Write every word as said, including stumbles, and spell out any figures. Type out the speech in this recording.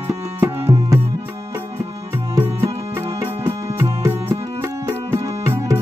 (no speech)